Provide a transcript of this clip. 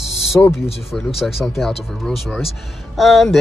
So beautiful. It looks like something out of a Rolls Royce. And